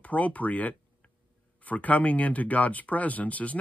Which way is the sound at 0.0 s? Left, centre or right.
Left.